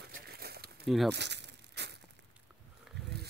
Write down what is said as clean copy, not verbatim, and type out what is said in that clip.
นี่นะครับ